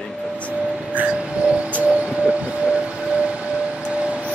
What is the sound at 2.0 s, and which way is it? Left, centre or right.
Siren, right.